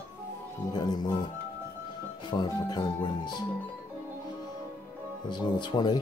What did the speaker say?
Can we get any more 5 of a kind wins? There's another 20.